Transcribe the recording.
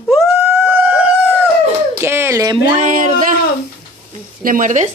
Que le muerda. ¿Le muerdes?